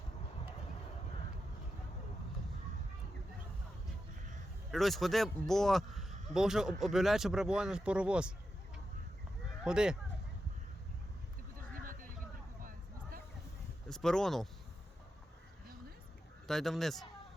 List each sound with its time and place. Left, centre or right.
4.7 s a man's voice: centre
9.6 s a man's voice: centre
11.5 s a sound: right
13.8 s speech: centre
16.5 s a man's voice: centre